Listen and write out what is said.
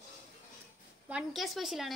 1K സ്പെഷ്യലാണ്.